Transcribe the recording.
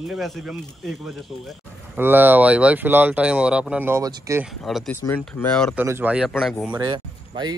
वैसे भी हम 1 बजे सो गए। अल्लाह भाई भाई फिलहाल टाइम हो रहा अपना 9:38। मैं और तनुज भाई अपना घूम रहे हैं। भाई।